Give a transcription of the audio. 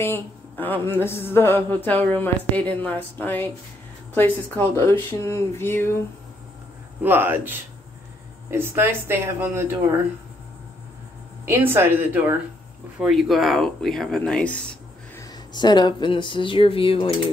This is the hotel room I stayed in last night. Place is called Oceanview Lodge. It's nice they have on the door, inside of the door, before you go out, we have a nice setup, and this is your view when you